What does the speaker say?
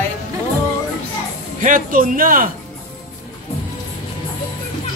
Heto na!